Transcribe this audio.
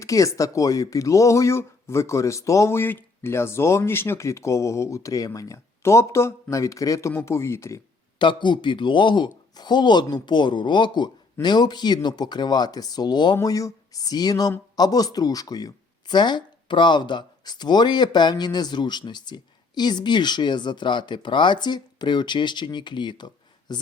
Клітки з такою підлогою використовують для зовнішньокліткового утримання, тобто на відкритому повітрі. Таку підлогу в холодну пору року необхідно покривати соломою, сіном або стружкою. Це, правда, створює певні незручності і збільшує затрати праці при очищенні кліток.